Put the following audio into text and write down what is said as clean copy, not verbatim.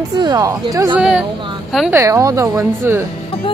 字哦，就是很北欧的文字。